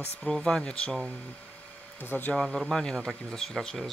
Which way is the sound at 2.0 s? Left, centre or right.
Left.